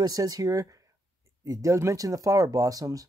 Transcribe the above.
It says here, it does mention the flower blossoms.